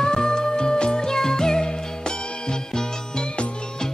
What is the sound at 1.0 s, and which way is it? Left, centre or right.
Music, centre.